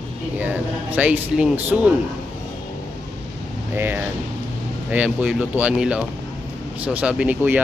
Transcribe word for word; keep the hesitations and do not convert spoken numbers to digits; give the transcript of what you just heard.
Ayan. Sizzling soon. Ayan. Ayan po yung lutuan nila, oh. So sabi ni Kuya,